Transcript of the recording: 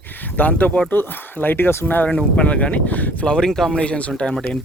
దాంతోపాటు లైట్గా 0 52 34 కానీ ఫ్లవరింగ్ కాంబినేషన్స్ ఉంటాయన్నమాట.